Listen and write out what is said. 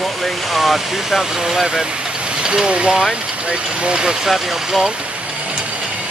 Bottling our 2011 straw wine made from Marlborough Sauvignon Blanc.